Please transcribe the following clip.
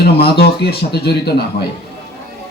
মাদকের সাথে জড়িত না হয়।